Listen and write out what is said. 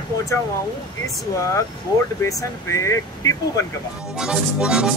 पहुंचा हुआ हूँ इस वक्त बोट बेसन पे टीपू बन कबाब।